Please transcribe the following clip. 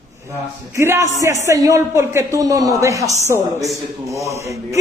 Gracias, Señor, porque tú no nos dejas solos.